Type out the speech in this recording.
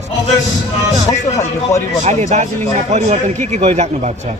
कस्तो खालको परिवर्तन? अहिले दार्जिलिङमा परिवर्तन के के गरिराख्नु भएको छ?